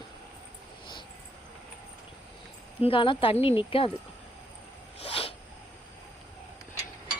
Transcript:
இங்கே ஆனால் தண்ணி நிற்காது.